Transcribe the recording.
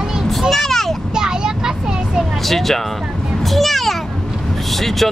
ちならで、彩香先生が。しーちゃん。ちなら。しーちゃん。